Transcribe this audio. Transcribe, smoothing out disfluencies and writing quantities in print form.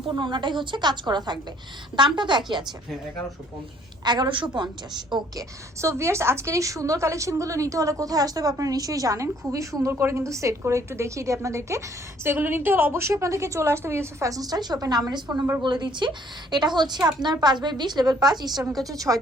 সম্পূর্ণ ওনাটাই হচ্ছে কাজ করা থাকবে। দামটা তো একই আছে। হ্যাঁ, 1150। 1150। ওকে, সো ভিউয়ার্স, আজকের এই সুন্দর কালেকশনগুলো নিতে হলে কোথায় আসতে হবে আপনারা নিশ্চয়ই জানেন। খুবই সুন্দর করে কিন্তু সেট করে একটু দেখিয়ে দিই আপনাদেরকে। সেগুলো নিতে হলে অবশ্যই আপনাদেরকে চলে আসতে হবে ইউসুফ ফ্যাশন স্টাইল শপের নামের ফোন নাম্বার বলে দিচ্ছি। এটা হচ্ছে আপনার 5/20, লেভেল 5, ইস্টার্ন কাছে 6।